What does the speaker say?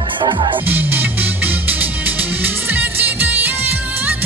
सज गई।